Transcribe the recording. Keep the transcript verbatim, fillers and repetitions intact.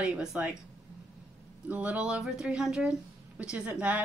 Was like a little over three hundred, which isn't bad.